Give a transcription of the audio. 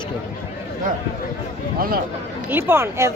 Λοιπόν, εδώ.